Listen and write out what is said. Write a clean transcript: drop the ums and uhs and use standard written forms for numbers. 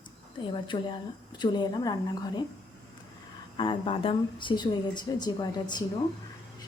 তো এবার চলে এলাম রান্নাঘরে। আর বাদাম শেষ হয়ে গেছিলো, যে কয়টা ছিল।